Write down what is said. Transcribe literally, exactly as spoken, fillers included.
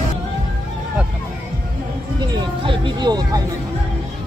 ที่นี่ไทยวิดีโอไทยไหมครับ